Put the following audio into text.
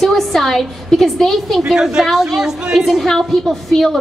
Suicide because they think their value is in how people feel.